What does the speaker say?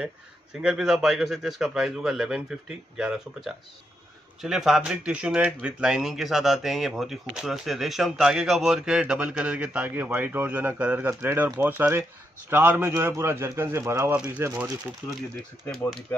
Single piece आप by कर सकते हैं, इसका प्राइस होगा 1150, 1150। चलिए fabric tissue net with lining के साथ आते हैं। ये बहुत ही खूबसूरत से रेशम तागे का वर्क है, डबल कलर के तागे, व्हाइट और जो है ना कलर का थ्रेड, और बहुत सारे स्टार में जो है पूरा जरकन से भरा हुआ पीस है, बहुत ही खूबसूरत, ये देख सकते हैं, बहुत ही प्यारा।